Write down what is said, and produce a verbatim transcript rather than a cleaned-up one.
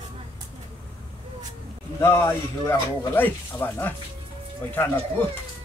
ना ई हो गेलै अब ना बैठा न तू।